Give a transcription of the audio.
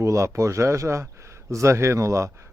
Була пожежа, загинула.